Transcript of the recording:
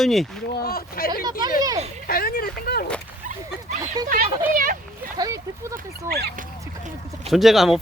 다윤이. 이리 와. 다현이를 생각을 못. 다현이 대포 잡혔어. 존재감.